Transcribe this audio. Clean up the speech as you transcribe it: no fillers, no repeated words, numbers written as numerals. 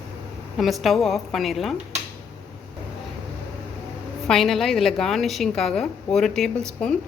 நம்ம stove off பண்ணிடலாம். ஃபைனலாக இதில் கார்னிஷிங்காக 1 டேபிள் ஸ்பூன்.